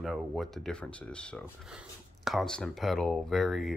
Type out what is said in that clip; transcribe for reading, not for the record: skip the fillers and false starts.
Know what the difference is. So constant pedal, very